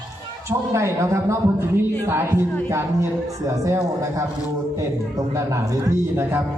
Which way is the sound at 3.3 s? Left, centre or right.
Right.